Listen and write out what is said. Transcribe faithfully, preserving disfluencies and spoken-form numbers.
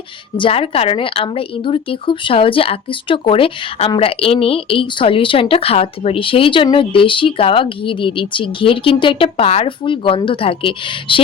যার কারণে আমরা ইঁদুরকে খুব সহজে আকৃষ্ট করে আমরা এনে এই সলিউশনটা খাওয়াতে পারি। সেই জন্য দেশি গাওয়া ঘি দিয়ে দিচ্ছি। ঘিয়ের কিন্তু একটা পাওয়ারফুল গন্ধ থাকে। সেই।